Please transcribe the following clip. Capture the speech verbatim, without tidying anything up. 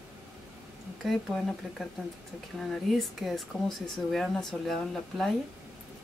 Ok, pueden aplicar tantito aquí en la nariz, que es como si se hubieran asoleado en la playa.